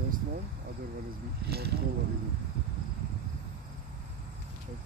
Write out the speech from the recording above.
Small, other one is more taller.